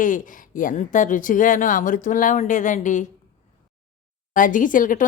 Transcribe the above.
ఎంత రుచిగానో అమృతంలా ఉండేదండి. మజ్జిగ చిలకటం.